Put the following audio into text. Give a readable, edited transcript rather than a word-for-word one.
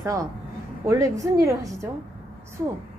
그래서 원래 무슨 일을 하시죠? 수업.